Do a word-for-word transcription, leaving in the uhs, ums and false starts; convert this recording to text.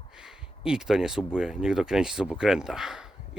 I kto nie subuje, niech dokręci subokręta.